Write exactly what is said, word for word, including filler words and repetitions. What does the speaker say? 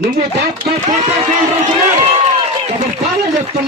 నువ్వు దాక్కోపోతే కుమార్ ఖబర్దార్ చెప్తున్నా.